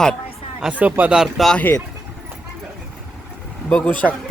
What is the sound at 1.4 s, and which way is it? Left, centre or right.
Speech, centre.